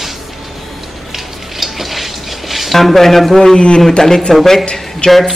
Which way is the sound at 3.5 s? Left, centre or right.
Left.